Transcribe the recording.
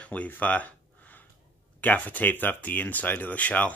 We've gaffer taped up the inside of the shell.